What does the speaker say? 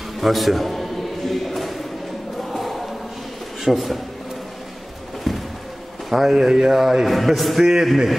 Ось. Що це? Ай-яй-яй, безстидник.